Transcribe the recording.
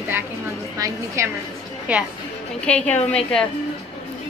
Backing on with my new camera. Yeah, and KK will make a.